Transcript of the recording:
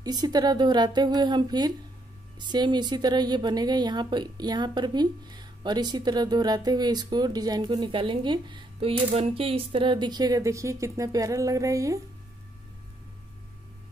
इसी तरह दोहराते हुए हम फिर सेम इसी तरह ये बनेगा यहाँ पर भी, और इसी तरह दोहराते हुए इसको डिजाइन को निकालेंगे तो ये बनके इस तरह दिखेगा। देखिए कितना प्यारा लग रहा है ये।